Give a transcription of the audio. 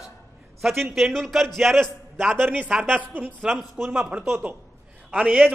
સચિન તેંડુલકર જ્યારે દાદરની શારદા શ્રમ સ્કૂલમાં ભણતો હતો અને એ જ